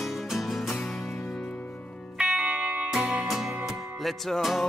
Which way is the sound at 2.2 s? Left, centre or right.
Centre.